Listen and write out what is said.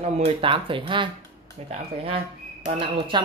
Là 18,2, 18,2 và nặng 100.